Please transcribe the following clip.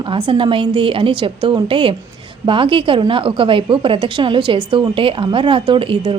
ఆసన్నమైంది అని చెప్తూ ఉంటే బాగీ కరుణ ఒకవైపు ప్రదక్షిణలు చేస్తూ ఉంటే అమర్ రాథోడ్ ఇద్దరు.